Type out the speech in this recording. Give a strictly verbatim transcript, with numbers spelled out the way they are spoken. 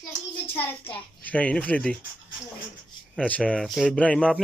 शाहीन अच्छा लगता है। शाहीन अफरीदी। अच्छा, तो इब्राहिम, आपने।